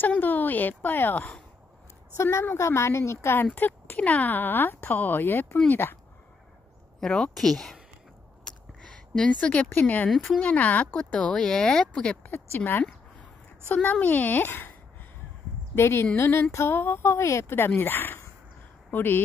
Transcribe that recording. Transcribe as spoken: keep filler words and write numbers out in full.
청도 예뻐요. 소나무가 많으니까 특히나 더 예쁩니다. 이렇게 눈 속에 피는 풍년화 꽃도 예쁘게 폈지만 소나무에 내린 눈은 더 예쁘답니다. 우리.